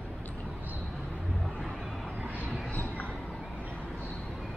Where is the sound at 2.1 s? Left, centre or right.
Right.